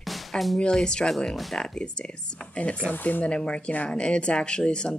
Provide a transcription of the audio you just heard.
I'm really struggling with that these days, and it's something that I'm working on, and it's actually something.